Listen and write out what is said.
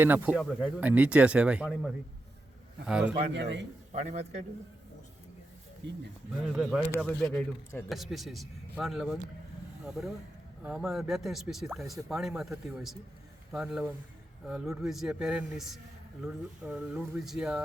એના આપણે કાઢ્યું. નીચે છે ભાઈ. પાણીમાંથી. હાલ. પાણીમાં જ કાઢ્યું. ભાઈ, આપણે બે કાઢ્યું. સ્પીસીસ પાન લવંગ, બરાબર. આમાં બે ત્રણ સ્પીસીસ થાય છે, પાણીમાં થતી હોય છે. પાન લવંગ, લુડવિજિયા પેરેનિસ, લુડવિજિયા.